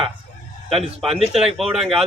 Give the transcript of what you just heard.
దాన్ని స్పందించలేకపోవడం కాదు.